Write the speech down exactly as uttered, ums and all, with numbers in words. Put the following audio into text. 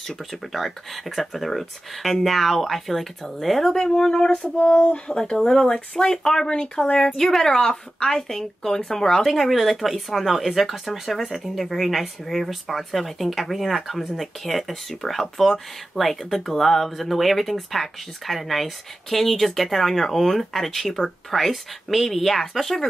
Super, super dark, except for the roots. And now I feel like it's a little bit more noticeable, like a little like slight auburny color. You're better off, I think, going somewhere else. The thing I really liked about eSalon though is their customer service. I think they're very nice and very responsive. I think everything that comes in the kit is super helpful, like the gloves and the way everything's packaged is kind of nice. Can you just get that on your own at a cheaper price? Maybe, yeah, especially if you're